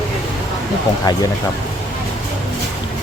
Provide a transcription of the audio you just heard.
นี่ของขายเยอะนะครับ